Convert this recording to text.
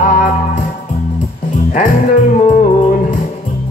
And the moon.